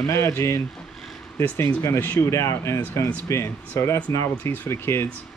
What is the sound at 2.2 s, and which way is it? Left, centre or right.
Speech, left.